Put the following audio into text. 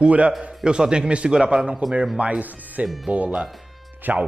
Eu só tenho que me segurar para não comer mais cebola. Tchau.